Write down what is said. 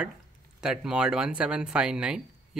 That mod 1759.